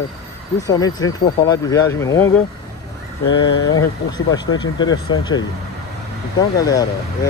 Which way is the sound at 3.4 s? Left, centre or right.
Centre.